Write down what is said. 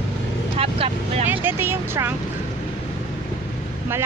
Hubcap lang. And ito yung trunk.